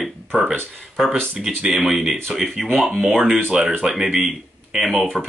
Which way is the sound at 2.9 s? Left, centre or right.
Centre.